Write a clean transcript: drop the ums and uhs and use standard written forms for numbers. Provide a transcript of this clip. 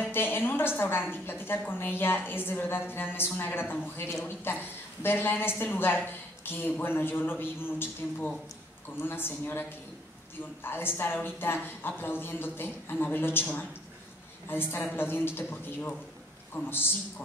En un restaurante y platicar con ella es de verdad, créanme, es una grata mujer, y ahorita verla en este lugar que, bueno, yo lo vi mucho tiempo con una señora que, digo, ha de estar ahorita aplaudiéndote, Anabel Ochoa, ha de estar aplaudiéndote porque yo conocí con